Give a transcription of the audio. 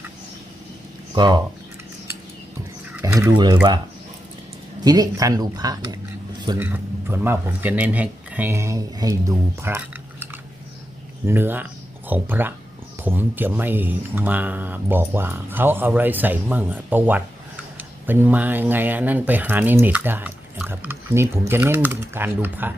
ก็ จะให้ดูเลยว่า ทีนี้การดูพระเนี่ยส่วนมากผมจะเน้นให้ดูพระ เนื้อของพระ ผมจะไม่มาบอกว่าเขาเอาอะไรใส่มั่งประวัติ เป็นมายังไงอันนั้นไปหาในเน็ตได้นะครับ นี่ผมจะเน้นการดูพระ